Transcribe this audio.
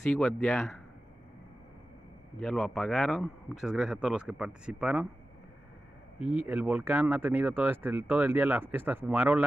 Iztaccíhuatl ya lo apagaron. Muchas gracias a todos los que participaron. Y el volcán ha tenido todo el día esta fumarola.